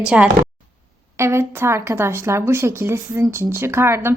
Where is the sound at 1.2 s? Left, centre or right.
Right.